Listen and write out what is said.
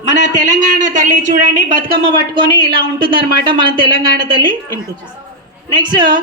మన తెలంగాణ తల్లి చూడండి, బతుకమ్మ పట్టుకొని ఇలా ఉంటుందన్నమాట మన తెలంగాణ తల్లి. నెక్స్ట్.